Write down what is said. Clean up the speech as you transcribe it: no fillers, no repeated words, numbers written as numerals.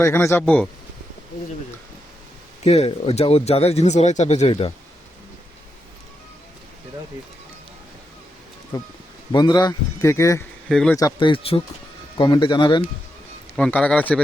এখানে চাপবো কে? যাদের জিনিস ওরাই চাপেছে এটা। তো বন্ধুরা, কে কে এগুলো চাপতে ইচ্ছুক কমেন্টে জানাবেন, এবং কারা কারা চেপে।